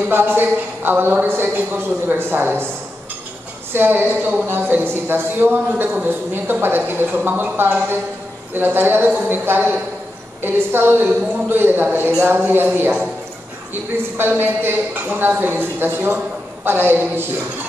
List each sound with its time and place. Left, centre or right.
0.1 s a woman's voice: right
3.7 s a woman's voice: right
14.1 s a woman's voice: right